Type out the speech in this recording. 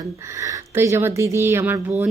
তো এই যে আমার দিদি, আমার বোন।